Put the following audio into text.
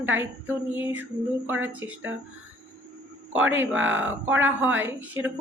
দায়িত্ব নিয়ে সুন্দর করার চেষ্টা করে বা করা হয় সেরকম।